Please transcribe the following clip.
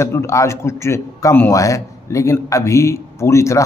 तशद्दुद आज कुछ कम हुआ है, लेकिन अभी पूरी तरह।